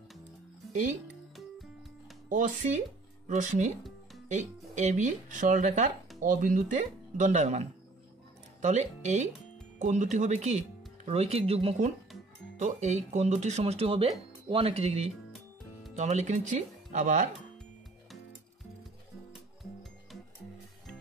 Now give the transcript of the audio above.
এই ওসি রশ্মি এই এবি সরলরেখার অ বিন্দুতে দণ্ডায়মান, তাহলে এই কোণ দুটি হবে কি রৈখিক যুগ্মকোণ। তো এই কোণ দুটির সমষ্টি হবে 180 ডিগ্রি। তো আমরা লিখে নিচ্ছি আবার।